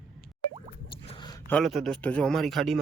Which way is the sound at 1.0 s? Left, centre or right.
Left.